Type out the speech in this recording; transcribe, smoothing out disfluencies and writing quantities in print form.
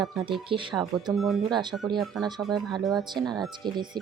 আপনাদেরকে স্বাগতম বন্ধুরা, আশা করি আপনারা সবাই ভালো আছেন। আর আজকের রেসিপি।